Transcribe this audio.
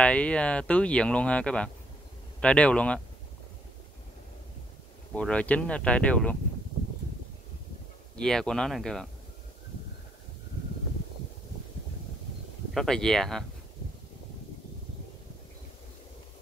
Trái tứ diện luôn ha các bạn, trái đều luôn á. Bộ rễ chính trái đều luôn. Da của nó này các bạn, rất là già ha.